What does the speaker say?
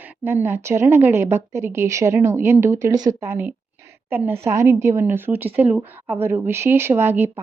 ನನ್ನ ಚರಣಗಳೇ ಭಕ್ತರಿಗೆ ಶರಣು ಎಂದು ತಿಳಿಸುತ್ತಾನೆ. ತನ್ನ ಸಾನ್ನಿಧ್ಯವನ್ನು ಸೂಚಿಸಲು ಅವರು ವಿಶೇಷವಾಗಿ.